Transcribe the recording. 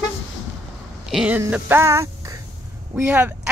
In the back, we have